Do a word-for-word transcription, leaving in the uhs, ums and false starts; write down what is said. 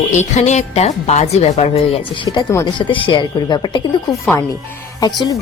এখানে একটা বাজে ব্যাপার হয়ে গেছে, সেটা তোমাদের সাথে শেয়ার করি। ব্যাপারটা কিন্তু খুব ফানি অ্যাকচুয়ালি।